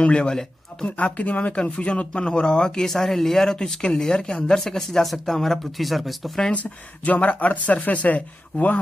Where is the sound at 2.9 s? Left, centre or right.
Centre.